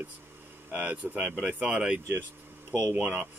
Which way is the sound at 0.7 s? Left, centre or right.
Right.